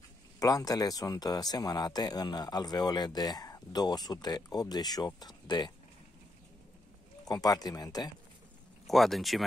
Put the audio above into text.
Plantele sunt semănate în alveole de 288 de compartimente, cu adâncime.